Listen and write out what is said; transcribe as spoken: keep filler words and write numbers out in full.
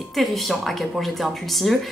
Terrifiant à quel point j'étais impulsive.